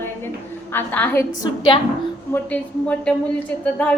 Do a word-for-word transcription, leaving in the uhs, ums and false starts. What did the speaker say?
आता आहेत सुट्ट्या. मोठे मोठ्या मुलीचे तर दहावी.